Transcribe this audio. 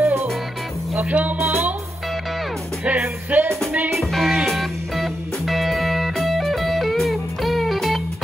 Oh, come on and set me free.